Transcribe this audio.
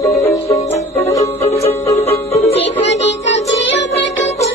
যেখানে যাও যেও।